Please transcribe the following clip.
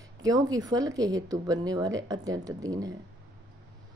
क्योंकि फल के हेतु बनने वाले अत्यंत दीन हैं।